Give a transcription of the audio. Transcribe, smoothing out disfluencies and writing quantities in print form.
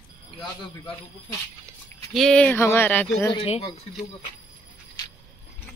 ये हमारा घर है। સીધો કર.